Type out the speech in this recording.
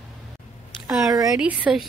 Alrighty, so